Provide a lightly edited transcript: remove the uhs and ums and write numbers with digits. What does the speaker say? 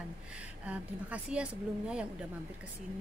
Terima kasih ya sebelumnya yang udah mampir ke sini.